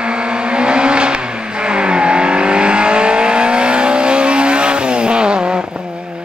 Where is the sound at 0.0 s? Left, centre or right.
Right.